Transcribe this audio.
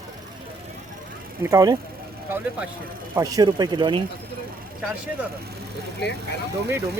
आणि कावले? कावले 500. 500 रुपये किलो. आणि 400 दादा. डोमी डोमी.